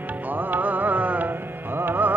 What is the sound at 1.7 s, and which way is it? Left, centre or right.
Music, right.